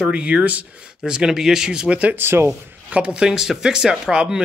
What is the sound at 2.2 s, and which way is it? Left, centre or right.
Speech, right.